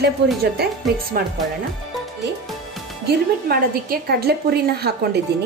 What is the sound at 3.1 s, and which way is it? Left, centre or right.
A woman's voice, right.